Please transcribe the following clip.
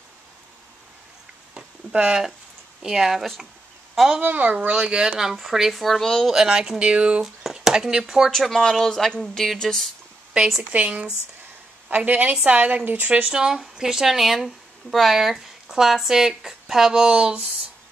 But yeah, but all of them are really good, and I'm pretty affordable, and I can do portrait models, I can do just basic things. I can do any size. I can do traditional, Peterstone and Briar, classic, pebbles.